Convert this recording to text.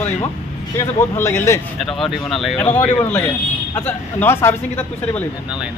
লাগিব। ঠিক আছে, বহুত ভাল লাগিল দেই। এটকাও দিব নালাগে। এটকাও দিব নালাগে। আচ্ছা, নহয়, ছাৰ্ভিচিং কেইটাত পইচা দিব লাগিব? নালাগে।